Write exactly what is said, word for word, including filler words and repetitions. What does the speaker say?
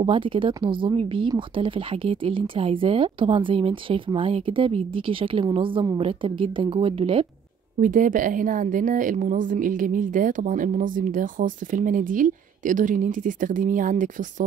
وبعد كده تنظمي بيه مختلف الحاجات اللي انت عايزاها. طبعا زي ما انت شايفه معايا كده بيديكي شكل منظم ومرتب جدا جوه الدولاب. وده بقى هنا عندنا المنظم الجميل ده، طبعا المنظم ده خاص في المناديل، تقدري ان انت تستخدميه عندك في الصالة.